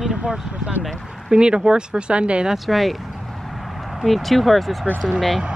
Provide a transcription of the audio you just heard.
Need a horse for Sunday. We need a horse for Sunday, that's right. We need two horses for Sunday.